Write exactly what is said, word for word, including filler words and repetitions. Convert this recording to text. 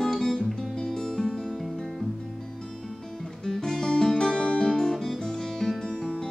(no speech)